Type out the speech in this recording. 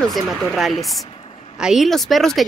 De matorrales. Ahí los perros.